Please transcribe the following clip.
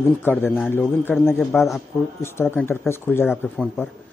Login कर देना है। लॉगिन करने के बाद आपको इस तरह का इंटरफेस खुल जाएगा आपके फ़ोन पर।